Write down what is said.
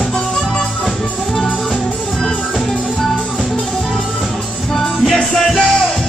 Yes, I know.